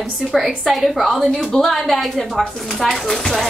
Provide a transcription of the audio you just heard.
I'm super excited for all the new blind bags and boxes inside, so let's go ahead.